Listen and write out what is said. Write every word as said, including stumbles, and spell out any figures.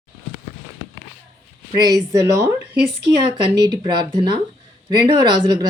Praise the Lord. హిజ్కియా కన్నీటి ప్రార్థన. రెండవ రాజుల.